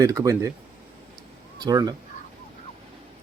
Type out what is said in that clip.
ఇరుక్కుపోయింది చూడండి.